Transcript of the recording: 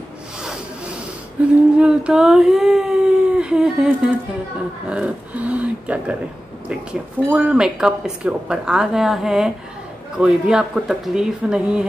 जलता है, क्या करें। देखिए फुल मेकअप इसके ऊपर आ गया है, कोई भी आपको तकलीफ नहीं है।